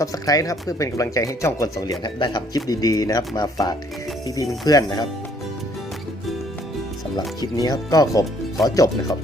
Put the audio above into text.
Subscribe นะครับเพื่อเป็นกำลังใจให้ช่องคนสองเหรียญครับได้ทำคลิปดีๆนะครับ มาฝากพี่ๆเพื่อนๆนะครับ สำหรับคลิปนี้ครับก็ขอจบนะครับ